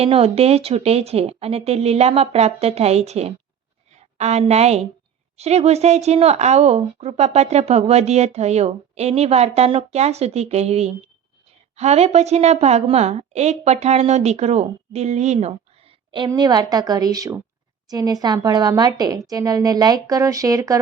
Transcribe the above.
તેનો દેહ છૂટે છે અને તે લીલામાં પ્રાપ્ત થાય છે. આ નાય શ્રી ગુસાઈજીનો આવો કૃપાપાત્ર ભગવદીય થયો એની વાર્તાનો ક્યાં સુધી કહેવી? હવે પછીના ભાગમાં એક પઠાણનો દીકરો દિલ્હીનો, એમની વાર્તા કરીશું, જેને સાંભળવા માટે ચેનલને લાઈક કરો, શેર કરો.